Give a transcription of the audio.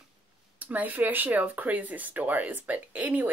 My fair share of crazy stories. But anyway.